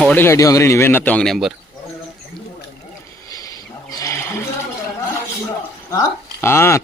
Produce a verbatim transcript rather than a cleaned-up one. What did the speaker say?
உடையில அடி வாங்குறேன், நீ வேணாத்த வாங்கினேன் பாரு. ஆ.